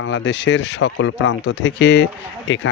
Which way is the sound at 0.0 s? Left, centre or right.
Left.